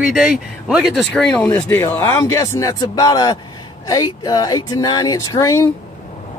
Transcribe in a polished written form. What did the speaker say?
Look at the screen on this deal. I'm guessing that's about a 8 to 9 inch screen.